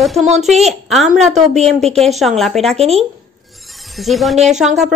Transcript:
তথ্যমন্ত্রী, আমরা তো বিএনপিকে সংলাপে ডাকিনি। জীবন নিয়ে শঙ্কা।